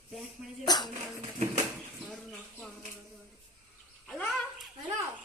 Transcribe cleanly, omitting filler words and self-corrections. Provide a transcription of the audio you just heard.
Bank manager phone 64666. Hello hello.